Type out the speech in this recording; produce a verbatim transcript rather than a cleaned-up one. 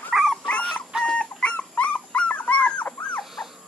(no speech)